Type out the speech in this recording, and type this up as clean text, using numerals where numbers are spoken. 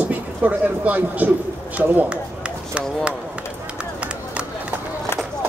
Speak for to edify you too. Shalom. Shalom.